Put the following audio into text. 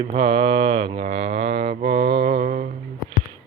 ভাঙা বল।